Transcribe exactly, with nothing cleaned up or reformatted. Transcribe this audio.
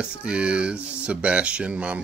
This is Sebastian, Mom.